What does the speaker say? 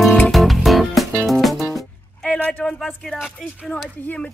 Ey Leute, und was geht ab? Ich bin heute hier mit